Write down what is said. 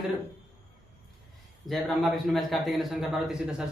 Jai Brahma Vishnu Mahesh Kartik Ganesh Shankar Parvati Siddh.